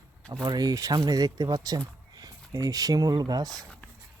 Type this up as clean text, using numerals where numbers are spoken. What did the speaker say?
আবার এই সামনে দেখতে পাচ্ছেন এই শিমুল গাছ।